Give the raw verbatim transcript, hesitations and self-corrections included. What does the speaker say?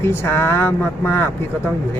พี่ช้ามากๆ พี่ก็ต้องอยู่ใน